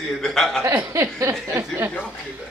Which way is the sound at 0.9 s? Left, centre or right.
Right.